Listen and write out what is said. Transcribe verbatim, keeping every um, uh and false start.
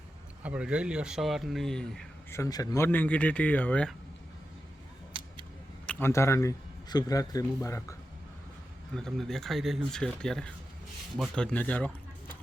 આપણે જોઈ લઈએ સવારની સનસેટ મોર્નિંગ કીધી હતી, હવે અંધારાની શુભરાત્રિ મુબારક. અને તમને દેખાઈ રહ્યું છે અત્યારે બધો જ નજારો.